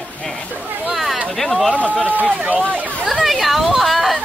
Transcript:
Can. So down the bottom, I've got a piece of gold. 真係有啊！